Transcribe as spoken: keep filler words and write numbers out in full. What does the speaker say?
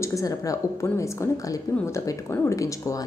రుచికి సరిపడా ఉప్పును వేసుకొని కలిపి మూత పెట్టుకొని ఉడికించుకోవాలి.